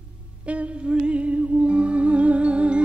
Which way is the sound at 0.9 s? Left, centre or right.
Right.